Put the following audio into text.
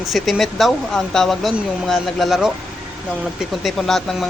City Meet daw ang tawag doon, yung mga naglalaro, nung nagtipon-tipon lahat ng mga